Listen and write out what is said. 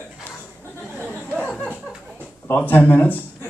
About 10 minutes.